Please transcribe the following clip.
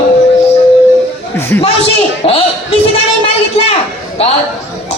मावशी, हा? मी सुद्धा नाही माल घेतला. का?